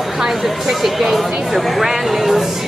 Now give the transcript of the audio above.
Kinds of ticket games. These are brand new.